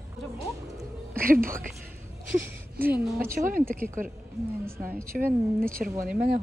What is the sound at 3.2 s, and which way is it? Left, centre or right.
Speech, right.